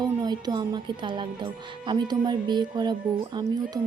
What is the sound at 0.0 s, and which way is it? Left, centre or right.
Speech, centre.